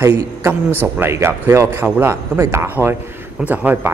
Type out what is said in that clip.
係金屬嚟㗎，佢有個扣啦，咁你打開，咁就可以擺。